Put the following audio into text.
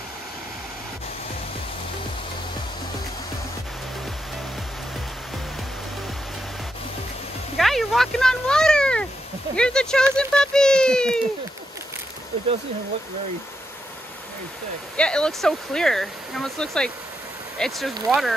Guy, you're walking on water! You're the chosen puppy! It doesn't even look very, very thick. Yeah, it looks so clear. It almost looks like it's just water.